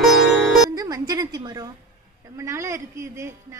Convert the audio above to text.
வந்து மஞ்சனத்தி மரம் ரொம்ப நாளாக இருக்குது இது. நான்